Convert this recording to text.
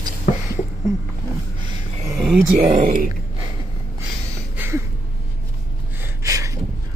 Hey, Jake.